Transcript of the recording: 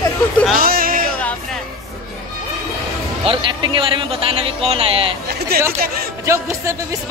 और एक्टिंग के बारे में बताना भी कौन आया है जो गुस्से पे भी।